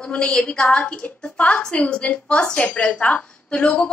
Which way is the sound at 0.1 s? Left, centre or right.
Centre.